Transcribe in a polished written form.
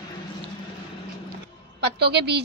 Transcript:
पत्तों के बीज।